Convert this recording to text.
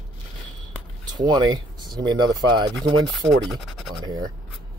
20. This is going to be another 5. You can win 40 on here.